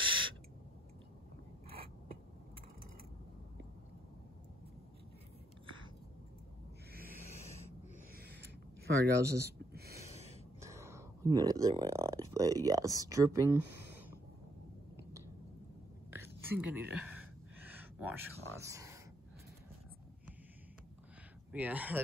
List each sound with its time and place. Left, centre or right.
0.0 s owl: right
8.2 s a sound: right
10.6 s speech: centre
16.1 s whispering: centre
17.6 s a sound: centre
18.6 s speech: centre
21.5 s speech: centre